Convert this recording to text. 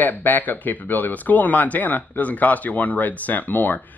That backup capability. What's cool in Montana, it doesn't cost you one red cent more.